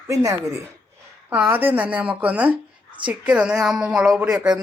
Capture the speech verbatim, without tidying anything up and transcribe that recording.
വിനാഗിരി. ആദ്യം തന്നെ നമുക്കൊന്ന് ചിക്കനൊന്ന് ആ മുളക് പൊടിയൊക്കെ.